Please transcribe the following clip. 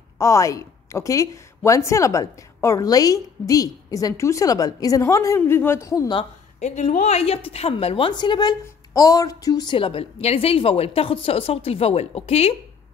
I, okay, one syllable, or lady إذا two syllable. إذا هون هم بيوضحوا لنا إن ال Y بتتحمل one syllable or two syllable، يعني زي ال vowel، بتاخذ صوت ال vowel, okay.